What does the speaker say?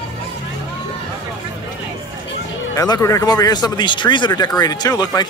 And look, we're going to come over here. Some of these trees that are decorated too. Look, Mike.